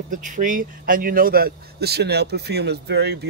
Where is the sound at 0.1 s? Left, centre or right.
Right.